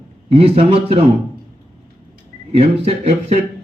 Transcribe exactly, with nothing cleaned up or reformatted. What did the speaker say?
ఈ సంవత్సరం ఎంసె ఎఫ్సెట్.